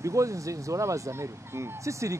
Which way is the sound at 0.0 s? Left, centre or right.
Right.